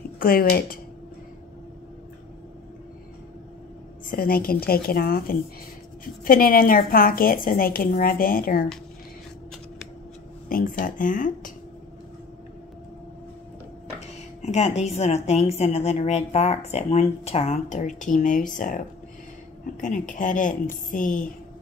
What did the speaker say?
Glue it so they can take it off and put it in their pocket so they can rub it or things like that. I got these little things in a little red box at one time through Temu, so I'm going to cut it and see.